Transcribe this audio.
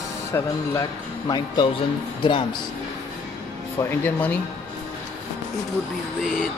7,09,000 dirhams. For Indian money, it would be way